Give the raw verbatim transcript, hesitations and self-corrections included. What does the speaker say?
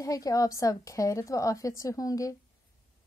है कि आप सब खैरियत व आफियत से होंगे।